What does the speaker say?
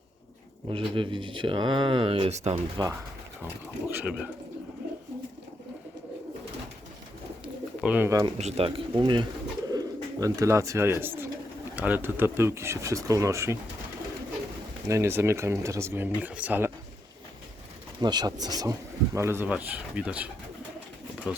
Może wy widzicie, a jest tam dwa obok siebie. Powiem wam, że tak, u mnie wentylacja jest, ale te pyłki się wszystko unosi. Ja nie zamykam im teraz gołębnika wcale. Na siatce są, ale zobaczcie, widać po prostu.